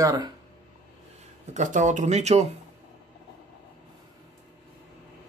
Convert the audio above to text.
Acá está otro nicho.